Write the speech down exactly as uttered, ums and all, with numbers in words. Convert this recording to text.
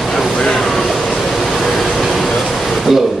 Hello.